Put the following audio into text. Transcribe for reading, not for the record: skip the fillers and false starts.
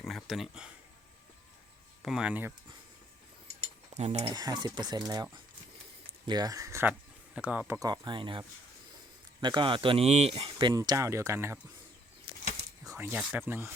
นะครับตัวนี้ ประมาณนี้ครับ งานได้ 50%แล้ว เหลือขัดแล้วก็ประกอบให้นะครับ แล้วก็ตัวนี้เป็นเจ้าเดียวกันนะครับ ขออนุญาตแป๊บนึง